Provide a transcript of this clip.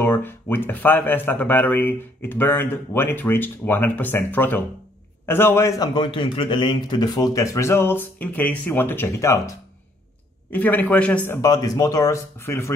With a 5S LiPo battery, it burned when it reached 100% throttle. As always, I'm going to include a link to the full test results in case you want to check it out. If you have any questions about these motors, feel free